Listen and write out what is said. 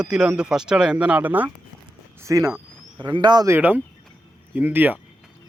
வந்து ஃபஸ்ட் இடம் எந்த நாடுனா சீனா, ரெண்டாவது இடம் இந்தியா.